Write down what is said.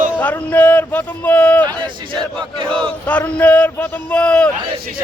তারুণ্যের প্রথম ভোট, তারুণ্যের প্রথম ভোট।